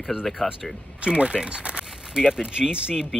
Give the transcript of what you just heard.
Because of the custard. Two more things. We got the GCB